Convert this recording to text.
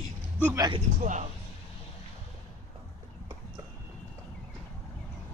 Look back at the clouds.